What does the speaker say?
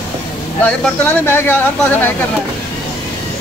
نہ، ایہہ برتناں نے میں گیا، ہر پاسے میں ہی کرنا۔